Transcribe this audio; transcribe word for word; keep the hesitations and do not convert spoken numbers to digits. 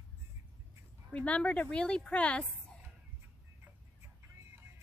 Remember to really press.